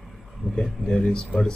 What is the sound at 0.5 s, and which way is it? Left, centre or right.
Speech, centre.